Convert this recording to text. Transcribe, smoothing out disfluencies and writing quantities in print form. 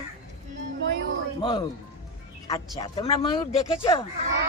ময়ূর। ময়ূর। আচ্ছা, তোমরা ময়ূর দেখেছো?